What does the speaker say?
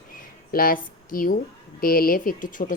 Plus Q del F, একটু ছোট।